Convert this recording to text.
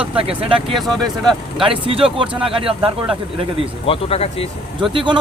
থাকে সেটা কেস হবে, সেটা গাড়ি সিজও করছে না, গাড়ি দাঁড় করে রেখে দিয়েছে। কত টাকা চেয়েছে? যদি কোনো